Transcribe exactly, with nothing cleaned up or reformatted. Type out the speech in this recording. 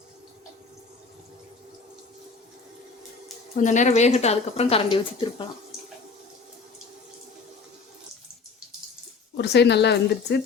கொஞ்சம் நேரம் வேகட்டும், அதுக்கப்புறம் கரண்டி வச்சு திருப்பலாம். ஒரு சைடு நல்லா வெந்துருச்சு.